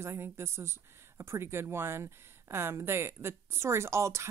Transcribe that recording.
I think this is a pretty good one. The stories all